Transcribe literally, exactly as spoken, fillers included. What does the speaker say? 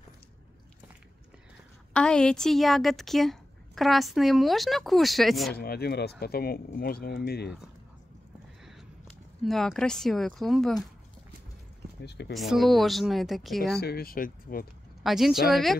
А эти ягодки красные можно кушать? Можно один раз, потом можно умереть. Да, красивые клумбы. Видишь, какой сложные такие. Это все, видишь, вот. Один человек.